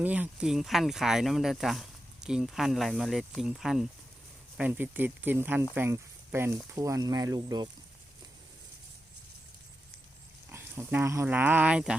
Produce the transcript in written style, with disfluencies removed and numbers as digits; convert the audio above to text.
มีกิ่งพันธุ์ขายนะมันเด้อจ้ะกิ่งพันธุ์ไหลเมล็ดกิ่งพันธุ์ แป้นพิติดกิ่งพันธุ์แป้นพวนแม่ลูกดก หกหน้าเฮาหลายจ้ะ